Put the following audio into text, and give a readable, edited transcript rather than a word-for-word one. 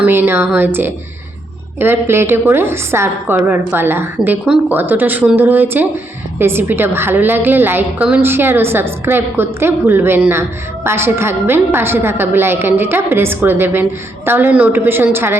নামিয়ে নেওয়া হয়েছে। এবার প্লেটে করে সার্ভ করবার পালা। দেখুন কতটা সুন্দর হয়েছে। রেসিপিটা ভালো লাগলে like, comment, share ও সাবস্ক্রাইব করতে ভুলবেন না। পাশে থাকবেন, পাশে থাকা বেল আইকনটিটা প্রেস করে দেবেন, তাহলে নোটিফিকেশন ছাড়া।